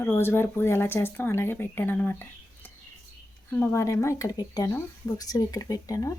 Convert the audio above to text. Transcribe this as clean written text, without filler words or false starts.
రోజువారీ పూజ ఎలా చేస్తాం అలాగే పెట్టాను అనమాట. అమ్మవారేమో ఇక్కడ పెట్టాను, బుక్స్ ఇక్కడ పెట్టాను.